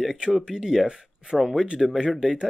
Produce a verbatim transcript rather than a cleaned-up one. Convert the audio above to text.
The actual P D F from which the measured data